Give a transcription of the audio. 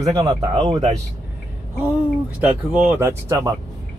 생각났다. 아우, 나, 씨. 아우, 나 그거, 나 진짜 막.